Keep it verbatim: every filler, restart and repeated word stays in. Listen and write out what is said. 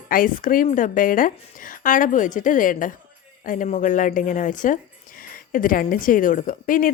Ice cream ഡബ്ബയുടെ അടപ്പ് വെച്ചിട്ട് വേണ്ട അതിന്റെ മുകളിലായിട്ട് ഇങ്ങനെ വെച്ച് ഇത് രണ്ടും ചെയ്ത് കൊടുക്കും. പിന്നെ.